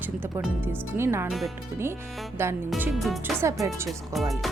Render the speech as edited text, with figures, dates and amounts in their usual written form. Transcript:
చింతపండుని తీసుకుని నానబెట్టుకుని దాని నుంచి గుజ్జు సెపరేట్ చేసుకోవాలి.